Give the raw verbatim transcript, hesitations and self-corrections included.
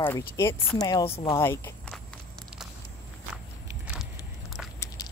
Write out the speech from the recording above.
Garbage. It smells like.